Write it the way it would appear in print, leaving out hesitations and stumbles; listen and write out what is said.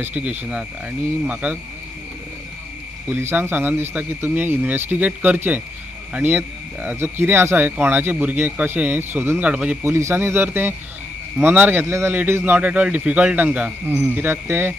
इन्वेस्टिगेशनाक. आनी म्हाका पुलिसांक सांगन दिसता की तुमी इन्वेस्टिगेट करचें आनी हे हाजो कितें आसा, हें कोणाचे भुरगे कशें हें सोदून काडपाचें. पुलिसांनी जर तें मनार घेतलें जाल्यार it is not at all difficult तांकां, कित्याक ते.